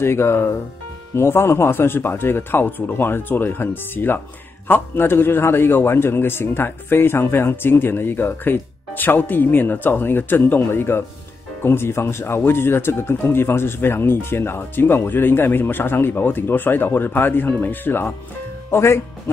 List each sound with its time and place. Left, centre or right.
0.0 s a man's voice: left
18.7 s speech: left